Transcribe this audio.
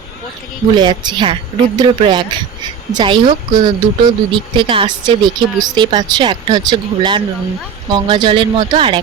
ভুলে যাচ্ছি, হ্যাঁ রুদ্রপ্রয়াগ। যাই হোক, দুটো দুদিক থেকে আসছে দেখে বুঝতেই পারছো, একটা হচ্ছে ঘোলা গঙ্গা জলের মতো আর।